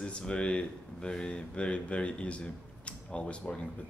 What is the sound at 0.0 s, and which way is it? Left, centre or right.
Speech, centre.